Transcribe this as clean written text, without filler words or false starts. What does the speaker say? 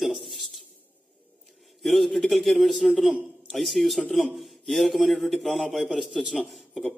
Anaesthetist. ఈరోజు critical care medicine అంటున్నాం, ICUs అంటున్నాం. ఏ రకమైనటువంటి ప్రాణాపాయ పరిస్థితి వచ్చినా ఒక